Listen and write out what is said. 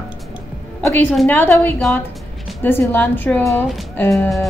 Okay, so now that we got the cilantro